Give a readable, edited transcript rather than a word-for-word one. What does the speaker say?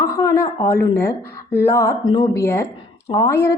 மாகாண ஆளுநர் Lord Napier.